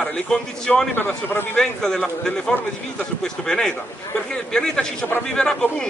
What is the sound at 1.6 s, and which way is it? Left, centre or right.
Speech, centre.